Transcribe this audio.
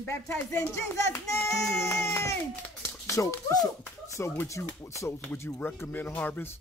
Baptized in Jesus' name. So would you recommend Harvest?